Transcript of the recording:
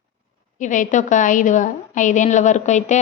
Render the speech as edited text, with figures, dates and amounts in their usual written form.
ఇవైతే ఒక 5 ఏళ్ళ వరకు అయితే.